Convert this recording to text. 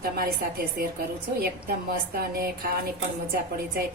તમારી સાથે શેર કરું છું. એકદમ મસ્ત અને ખાવાની પણ મજા પડી જાય.